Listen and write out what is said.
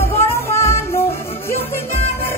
Agora um ano que eu tinha.